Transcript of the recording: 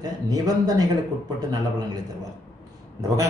நிபந்தனைகளுக்கு உட்பட்டு நல்ல பலன்களை தருவார். இந்த பக்கம்.